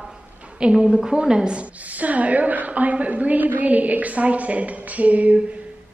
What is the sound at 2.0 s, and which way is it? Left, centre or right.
A woman's voice, right.